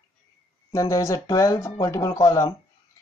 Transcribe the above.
Then there is a 12 vertebral column.